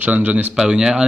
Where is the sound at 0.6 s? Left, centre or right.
Centre.